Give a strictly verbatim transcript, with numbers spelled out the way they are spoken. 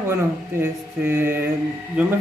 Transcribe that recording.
Bueno, este, yo me